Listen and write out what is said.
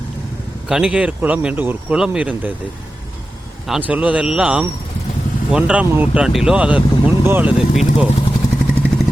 கணிகையர் குளம் என்று ஒரு குளம் இருந்தது. நான் சொல்வதெல்லாம் 1ஆம் நூற்றாண்டிலோ அதற்கு முன்போ அல்லது பின்போ.